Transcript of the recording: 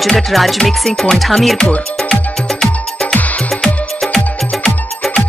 Jagat Raj Mixing Point Hamirpur.